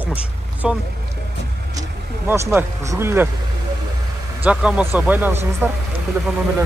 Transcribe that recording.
Укмуш. Сон мына ушундай Жигулилер жаккан болсо, байланышыңыздар. Телефон номерлери.